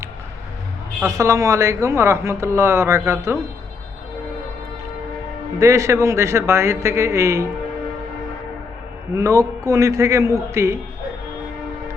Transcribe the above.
আসসালামু আলাইকুম রহমতুল্লাহ বারাকাতু। দেশ এবং দেশের বাহির থেকে এই নখকুনি থেকে মুক্তি।